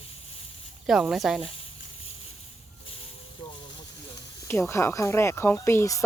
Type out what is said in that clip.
จ่องนะไซนะ เกี่ยวข้าวครั้งแรกของปี